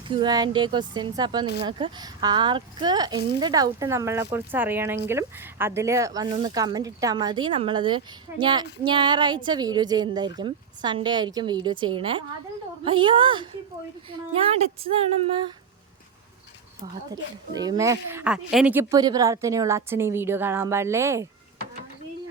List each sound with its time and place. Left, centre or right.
0.1 s a woman's voice: centre
17.5 s speech: centre